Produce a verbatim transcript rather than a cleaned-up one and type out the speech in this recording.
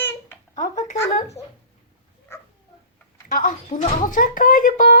Al bakalım. Aa, bunu alacak galiba.